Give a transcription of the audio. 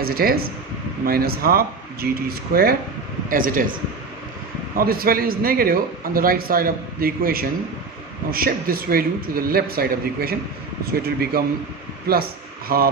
As it is, minus half gt square as it is. Now this value is negative on the right side of the equation. Now shift this value to the left side of the equation, so it will become plus half.